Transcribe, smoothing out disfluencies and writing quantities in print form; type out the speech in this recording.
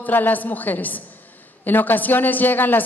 Contra las mujeres. En ocasiones llegan las